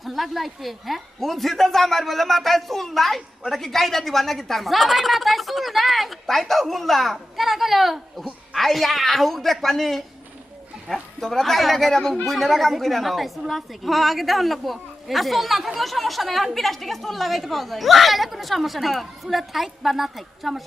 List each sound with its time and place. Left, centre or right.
0.0 s speech: centre